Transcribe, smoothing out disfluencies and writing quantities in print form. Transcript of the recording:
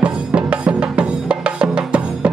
(no speech)